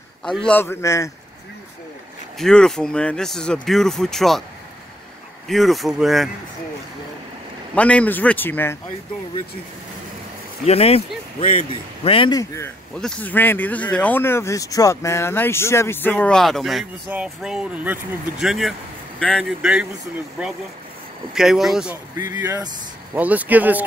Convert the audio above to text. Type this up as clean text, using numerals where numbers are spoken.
I love it, man. Beautiful, man. This is a beautiful truck. Beautiful, man. Beautiful, bro. My name is Richie, man. How you doing, Richie? Your name? Randy. Randy? Yeah. Well, this is Randy. This is the owner of his truck, man. A nice Chevy Silverado, man. Davis Off-Road in Richmond, Virginia. Daniel Davis and his brother. Okay, well, BDS. Well, let's give this